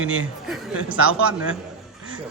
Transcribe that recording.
นี่ สาวพรนะ